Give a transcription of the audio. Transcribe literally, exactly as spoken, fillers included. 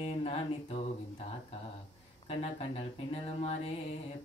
नानी तो विंताका कना कंडल पिनल मारे।